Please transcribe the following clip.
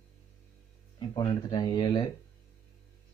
இப்போ ஒன்று எடுத்துட்டேன் 7.